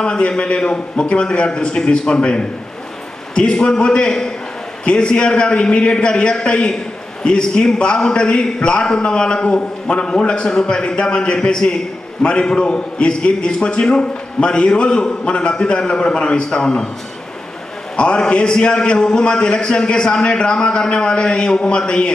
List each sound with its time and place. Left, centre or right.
0.0 s a man's voice: centre
17.9 s a man's voice: centre